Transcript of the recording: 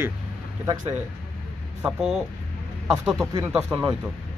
Κοιτάξτε, θα πω αυτό το οποίο είναι το αυτονόητο.